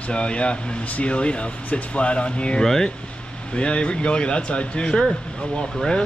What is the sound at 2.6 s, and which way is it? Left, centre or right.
Speech, centre.